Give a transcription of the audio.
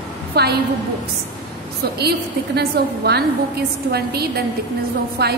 5 books. So if thickness of one book is 20, then thickness of 5